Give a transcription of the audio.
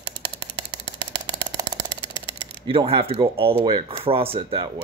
You don't have to go all the way across it that way.